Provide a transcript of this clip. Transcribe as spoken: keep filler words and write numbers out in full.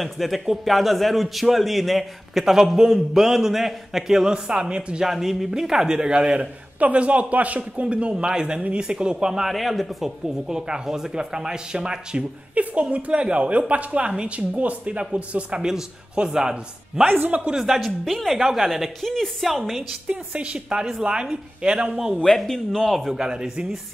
Deve ter copiado a Zero Two ali, né? Porque tava bombando, né? Naquele lançamento de anime. Brincadeira, galera. Talvez o autor achou que combinou mais, né? No início ele colocou amarelo, depois falou, pô, vou colocar rosa que vai ficar mais chamativo. E ficou muito legal. Eu particularmente gostei da cor dos seus cabelos rosados. Mais uma curiosidade bem legal, galera, que inicialmente Tensei Shitara Slime era uma web novel, galera. Eles iniciaram